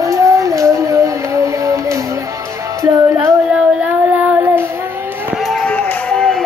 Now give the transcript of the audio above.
לא, לא, לא, לא, לא, לא, לא, לא, לא, לא, לא, לא.